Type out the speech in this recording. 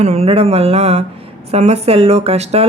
ఉండడం వలన సమస్యల్లో కష్టాలు.